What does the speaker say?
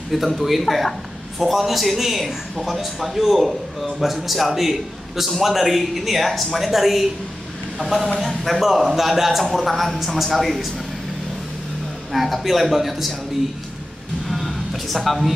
Ditentuin kayak vokalnya si ini, vokalnya si Panjul, bassnya si Aldi. Itu semua dari ini ya, semuanya dari apa namanya label, nggak ada campur tangan sama sekali sebenarnya. Nah, tapi labelnya tuh si Aldi. Nah, tersisa kami.